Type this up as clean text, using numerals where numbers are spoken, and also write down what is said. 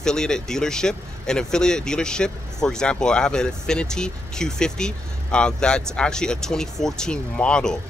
Affiliated dealership. An affiliated dealership, for example, I have an Infiniti Q50 that's actually a 2014 model.